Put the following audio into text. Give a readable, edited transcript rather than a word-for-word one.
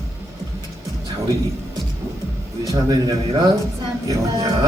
자, 우리 샤넬 양이랑 감사합니다. 예원 양.